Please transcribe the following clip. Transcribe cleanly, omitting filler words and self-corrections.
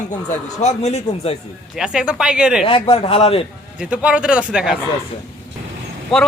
কম চাইছি, সব মিলিয়ে কম চাইছি। জি, আজকে একদম পাইকারি রেট। একবার ঢালা রেট। যেহেতু পরবর্তীতে দর্শক দেখা। আচ্ছা আচ্ছা।